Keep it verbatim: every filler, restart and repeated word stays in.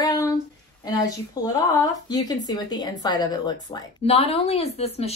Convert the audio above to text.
Around, and as you pull it off, you can see what the inside of it looks like. Not only is this machine